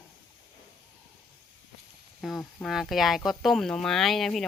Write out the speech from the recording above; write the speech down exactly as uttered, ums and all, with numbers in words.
เอามายายก็ต้มหน่อไม้นะพี่น้อง.